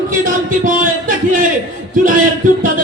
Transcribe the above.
দামকি ভয় দেখিয়ে জুলাইয়ের যোদ্ধাদের।